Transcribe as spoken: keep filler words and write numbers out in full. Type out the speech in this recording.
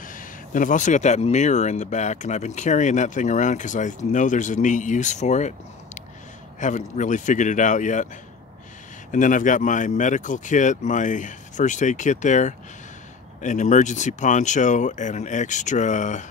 Then I've also got that mirror in the back, and I've been carrying that thing around 'cause I know there's a neat use for it. Haven't really figured it out yet. And then I've got my medical kit, my first aid kit there, an emergency poncho, and an extra